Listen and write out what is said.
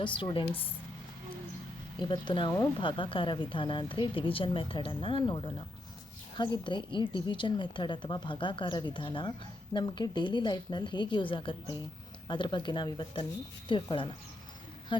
Students, ಇವತ್ತು ನಾವು ಭಾಗಾಕಾರ ವಿಧಾನ ಅಂದರೆ ಡಿವಿಷನ್ ಮೆಥಡನ್ನು ನೋಡೋಣ. ಹಾಗಿದ್ದರೆ ಈ ಡಿವಿಷನ್ ಮೆಥಡ್ ಅಥವಾ ಭಾಗಾಕಾರ ವಿಧಾನ ನಮಗೆ ಡೈಲಿ ಲೈಫ್ನಲ್ಲಿ ಹೇಗೆ ಯೂಸ್ ಆಗುತ್ತೆ, ಅದ್ರ ಬಗ್ಗೆ ನಾವು ಇವತ್ತನ್ನು ತಿಳ್ಕೊಳ್ಳೋಣ.